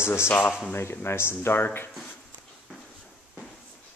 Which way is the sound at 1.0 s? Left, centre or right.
Left.